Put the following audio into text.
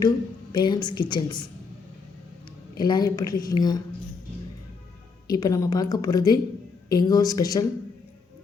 To Begum's kitchens. எல்லோரும் எப்படி இருக்கீங்க? இப்போ நம்ம பார்க்க போகிறது எங்கள் ஊர் ஸ்பெஷல்.